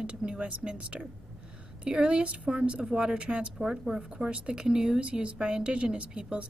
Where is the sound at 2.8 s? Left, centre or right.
Centre.